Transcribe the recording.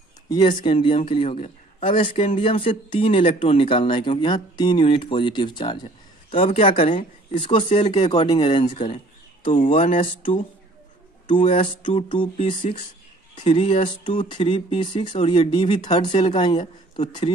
ये स्कैंडियम के लिए हो गया। अब स्कैंडियम से 3 इलेक्ट्रॉन निकालना है क्योंकि यहाँ 3 unit positive charge है। तो अब क्या करें, इसको सेल के अकॉर्डिंग अरेंज करें। तो 1s2, 2s2, 2p6, 3s2, 3p6 और ये डी भी थर्ड सेल का ही है तो 3।